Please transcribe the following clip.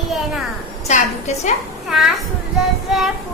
না। চাঁদ উঠেছে।